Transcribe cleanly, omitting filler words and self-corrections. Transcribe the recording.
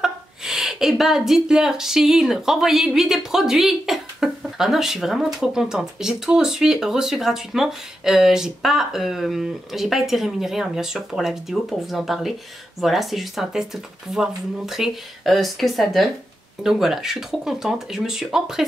Et bah dites-leur, Shein, renvoyez-lui des produits. Ah non, je suis vraiment trop contente. J'ai tout reçu gratuitement. J'ai pas été rémunérée, hein, bien sûr, pour la vidéo, pour vous en parler. Voilà, c'est juste un test pour pouvoir vous montrer ce que ça donne. Donc voilà, je suis trop contente. Je me suis empressée.